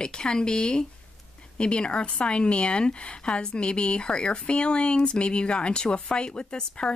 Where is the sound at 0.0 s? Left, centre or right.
Centre.